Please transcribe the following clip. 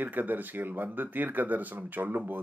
தீர்க்கதரிசிகள் வந்து தீர்க்க தரிசனம் சொல்லும் போது.